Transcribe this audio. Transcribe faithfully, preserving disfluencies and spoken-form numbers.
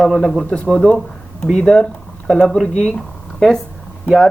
ಗುರುತಿಸ್ಬೋದು. Bidar, Kalaburagi, S, Yadgir.